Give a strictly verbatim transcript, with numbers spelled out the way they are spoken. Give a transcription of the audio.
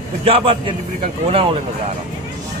Pejabat yang diberikan kewenangan oleh negara.